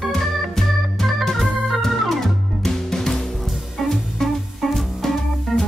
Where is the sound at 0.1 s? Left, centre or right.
Centre.